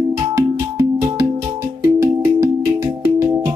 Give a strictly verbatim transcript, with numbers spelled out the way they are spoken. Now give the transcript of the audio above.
(no speech)